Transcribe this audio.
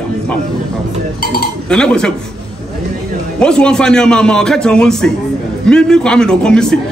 Ama wo. Nana Kwasi Akuffo. Wɔn so wɔmfa nneɛma ama ɔka kyerɛ wɔn se, me Kwame Dɔnkɔ me se.